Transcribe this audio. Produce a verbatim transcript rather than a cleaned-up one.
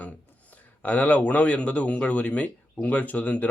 அதனால் உணவு என்பது உங்கள் உரிமை, உங்கள் சுதந்திரம்.